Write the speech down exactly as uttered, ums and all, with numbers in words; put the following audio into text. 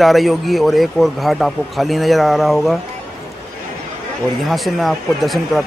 आ रही होगी और एक और घाट आपको खाली नज़र आ रहा होगा। और यहाँ से मैं आपको दर्शन करा।